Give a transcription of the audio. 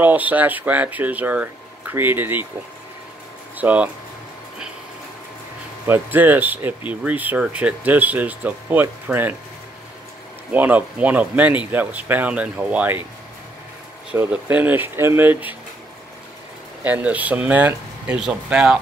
All Sasquatches are created equal. So, but this, if you research it, this is the footprint, one of many that was found in Hawaii. So the finished image and the cement is about